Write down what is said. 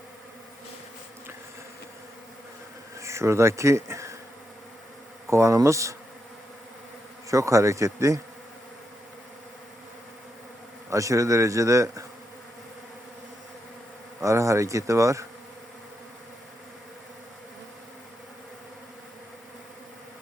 Şuradaki kovanımız çok hareketli. Aşırı derecede arı hareketi var.